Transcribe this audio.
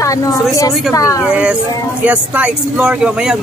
Ano, Sorry, sorry kami. Yes. Fiesta, explore. Kaya mamaya.